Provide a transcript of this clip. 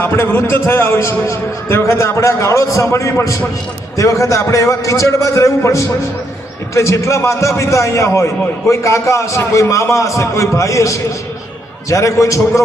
આપણે વૃદ્ધ થયા હોઈશું તે વખતે આપણે આ ગાળો જ સાંભળવી પડશે, તે વખતે આપણે એવા કીચડમાં જ રહેવું પડશે. એટલે જેટલા માતા પિતા અહીંયા હોય, કોઈ કાકા હશે, કોઈ મામા હશે, કોઈ ભાઈ હશે, જ્યારે કોઈ છોકરો